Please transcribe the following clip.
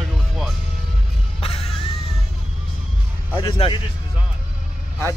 With what? I did not. Design. I